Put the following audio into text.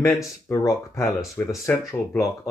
Immense Baroque palace with a central block.